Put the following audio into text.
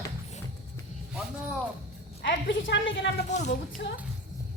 এক বেশি সামনে গেলে আমরা বলবো, বুঝছো?